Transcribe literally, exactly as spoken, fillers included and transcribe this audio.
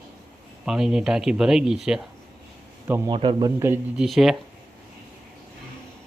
પાણીની ટાંકી ભરાઈ ગઈ છે, તો મોટર બંધ કરી દીધી છે.